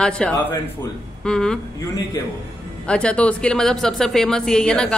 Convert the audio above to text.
Half and full, unique है वो। अच्छा, तो उसके लिए मतलब सबसे फेमस यही है ना।